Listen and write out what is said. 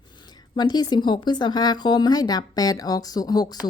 วันที่ 16 พฤษภาคมให้ดับ 8 ออก 60